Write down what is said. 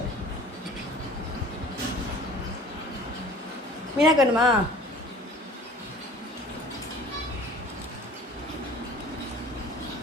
மீனாக்கு வேணுமா?